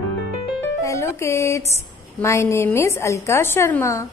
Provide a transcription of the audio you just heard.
Hello kids, my name is Alka Sharma.